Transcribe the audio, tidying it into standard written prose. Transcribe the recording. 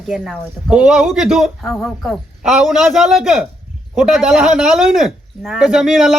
ઘેર ના હોય તો કહું. ઓવા હું કીધું? હવ હવ કહું. આવું ના ચાલે કે ખોટા દલાહા ના લો ને ના. કે જમીન.